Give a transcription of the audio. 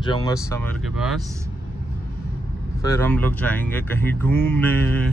जाऊंगा समर के पास, फिर हम लोग जाएंगे कहीं घूमने।